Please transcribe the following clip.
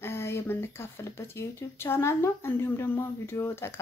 የምንካፈልበት የ YouTube channel ነው። እንዲሁም ደግሞ ቪዲዮ ጠቃሚ